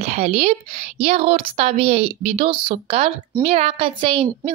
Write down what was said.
الحليب، ياغورت طبيعي بدون سكر، ملعقتين من.